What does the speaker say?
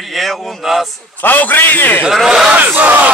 Є у нас. Слава Україні!